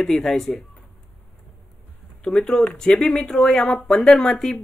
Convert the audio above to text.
ખેતી થાય છે. તો મિત્રો, જે બી મિત્રો હોય આમાં 15માંથી